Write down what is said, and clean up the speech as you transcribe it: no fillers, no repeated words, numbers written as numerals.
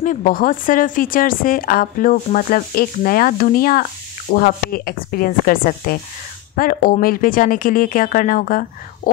में बहुत सारा फीचर्स है, आप लोग मतलब एक नया दुनिया वहाँ पे एक्सपीरियंस कर सकते हैं। पर ओमेल पे जाने के लिए क्या करना होगा?